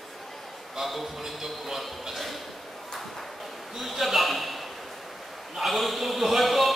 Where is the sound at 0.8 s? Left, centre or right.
Centre.